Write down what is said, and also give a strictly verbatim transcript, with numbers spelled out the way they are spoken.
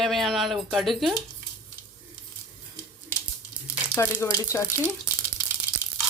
தேவையான அளவு கடுகு. கடுகு வெடிச்சாச்சு.